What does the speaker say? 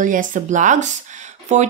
Vlogs. For